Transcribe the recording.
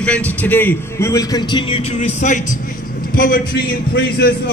Event today, we will continue to recite poetry in praises.